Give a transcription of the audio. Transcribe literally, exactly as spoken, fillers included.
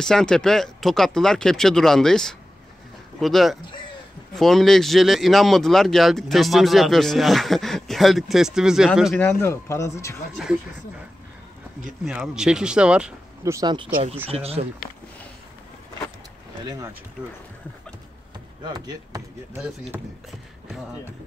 Esentepe Tokatlılar Kepçe durağındayız. Burada Formula X C L'e inanmadılar. Geldik, testimizi yapıyoruz. Geldik, testimizi yapıyoruz. İnandık inandık. Parası çok. Gitmiyor abi bu. Çekiç de var. Dur sen tut abicim, çekiç alayım. Elin açık dur. Ya gitmiyor gitmiyor. Neresi gitmiyor? Aha.